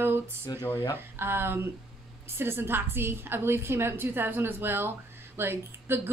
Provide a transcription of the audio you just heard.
Out. Killjoy, yep. Citizen Toxie, I believe, came out in 2000 as well. Like, the